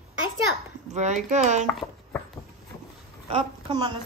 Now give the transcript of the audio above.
I stop. Very good. Up, come on.